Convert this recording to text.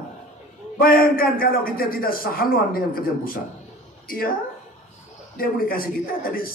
Bayangkan kalau kita tidak sehaluan dengan kerajaan pusat. Iya, dia boleh kasih kita, tapi.